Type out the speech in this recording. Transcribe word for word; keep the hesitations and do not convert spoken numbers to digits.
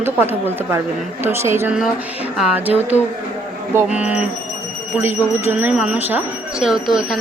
কথা বলতে পারবে না। তো সেই জন্য যেহেতু পুলিশবাবুর জন্যই মানসা, সেহেতু এখানে।